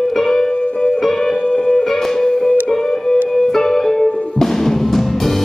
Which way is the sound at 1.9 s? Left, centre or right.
Centre.